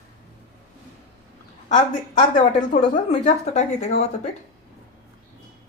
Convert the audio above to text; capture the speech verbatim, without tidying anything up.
अर्धी अर्ध्या वाटेला थोडंसं मी जास्त टाकीते गव्हाचं पीठ.